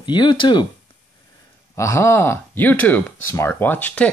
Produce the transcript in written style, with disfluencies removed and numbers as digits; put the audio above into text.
YouTube. Aha! YouTube, Smartwatch Tick.